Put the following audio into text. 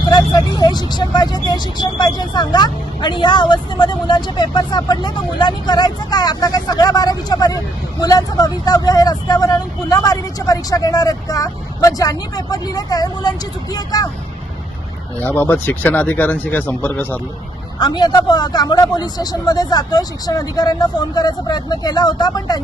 नोकऱ्यांसाठी हे शिक्षण पाहिजे, ते शिक्षण पाहिजे सांगा. आणि या अवस्थेमध्ये मुलांचे पेपर सापडले तर मुलांनी करायचं काय? आता काय सगळ्या 12वीच्या मुलांचं भवितव्य हे रस्त्यावर आणून पुन्हा 12वीच्या परीक्षा घेणार आहेत का? मग ज्यांनी पेपर लिहिले त्या मुलांची चुकी आहे का? याबाबत शिक्षण अधिकाऱ्यांशी काय संपर्क साधला? आम्ही आता कामोठा पोलीस स्टेशनमध्ये जातोय. शिक्षण अधिकाऱ्यांना फोन करायचा प्रयत्न केला होता, पण.